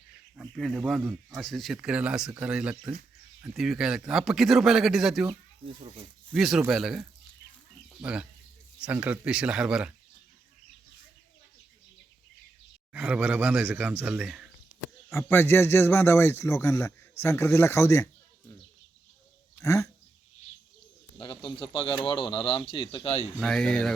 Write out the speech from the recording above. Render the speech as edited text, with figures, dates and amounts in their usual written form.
आणि पेंढे बांधून असं शेतकऱ्याला असं करायला लागतं आणि ते विकायला लागतं. आपण किती रुपयाला गड्डी जाते हो? 20 रुपये. 20 रुपयाला का? बघा, संक्रांत स्पेशल हरभरा. हरभरा बांधायचं काम चाललंय. आप्पा, जस जस बांधावायच लोकांना, संक्रांतीला खाऊ द्या. हां. नका, तुमचा पगार वाढवणार, आमच्या इथं काय? नाही.